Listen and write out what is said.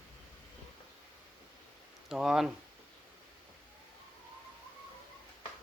นอน